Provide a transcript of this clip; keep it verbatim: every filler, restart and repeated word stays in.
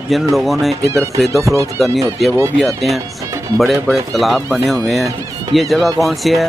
जिन लोगों ने इधर ख़रीदो फरोख्त करनी होती है वो भी आते हैं। बड़े बड़े तालाब बने हुए हैं। ये जगह कौन सी है?